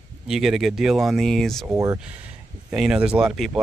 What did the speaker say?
You get a good deal on these, or, you know, there's a lot of people